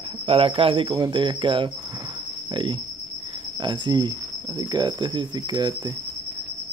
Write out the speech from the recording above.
Para acá, así como te habías quedado. Ahí. Así. Así quédate, así, así quédate.